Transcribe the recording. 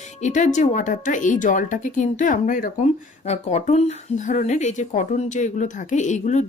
এটার যে ওয়াটারটা, এই জলটাকে কিন্তু আমরা এরকম কটন ধরনের, এই যে কটন যে এগুলো থাকে, এইগুলো।